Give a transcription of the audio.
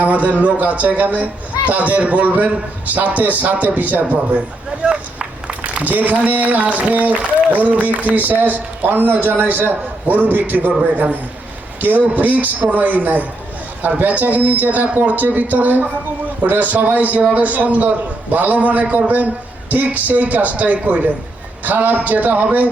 আমাদের লোক আছে এখানে, তাদের বলবেন, সাথে সাথে বিচার পাবেন। যেখানে আসবে গরু বিক্রি শেষ, অন্য জন এসে গরু বিক্রি করবে। এখানে কেউ ফিক্স কোনো ই নাই। আর বেচাকিনি যেটা করছে ভিতরে, ওটা সবাই যেভাবে সুন্দর ভালো মনে করবেন ঠিক সেই কাজটাই করবেন। খারাপ যেটা হবে।